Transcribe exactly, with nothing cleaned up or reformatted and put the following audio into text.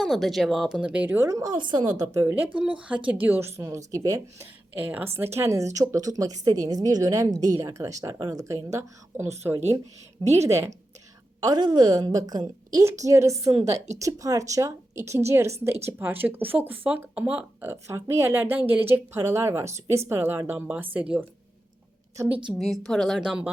Sana da cevabını veriyorum. Al sana da böyle. Bunu hak ediyorsunuz gibi. E, aslında kendinizi çok da tutmak istediğiniz bir dönem değil arkadaşlar Aralık ayında, onu söyleyeyim. Bir de Aralığın bakın ilk yarısında iki parça, ikinci yarısında iki parça, ufak ufak ama farklı yerlerden gelecek paralar var. Sürpriz paralardan bahsediyor. Tabii ki büyük paralardan